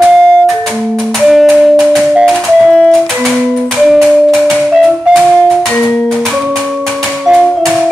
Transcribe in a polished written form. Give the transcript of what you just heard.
(no speech)